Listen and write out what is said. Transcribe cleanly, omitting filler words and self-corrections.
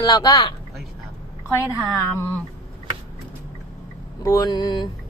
เราก็ ค่อยทำ ค่อยทำบุญ